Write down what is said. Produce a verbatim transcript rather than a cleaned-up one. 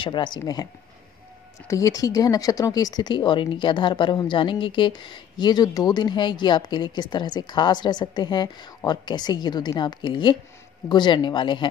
वृषभ राशि में है। तो ये थी ग्रह नक्षत्रों की स्थिति और इन्हीं के आधार पर हम जानेंगे कि ये जो दो दिन हैं ये आपके लिए किस तरह से खास रह सकते हैं और कैसे ये दो दिन आपके लिए गुजरने वाले हैं।